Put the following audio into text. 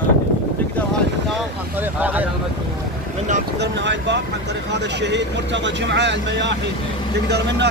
تقدر هاي منا عن طريق هذا، منا تقدر من هاي الباب عن طريق هذا الشهيد مرتضى جمعه المياحي، تقدر منه.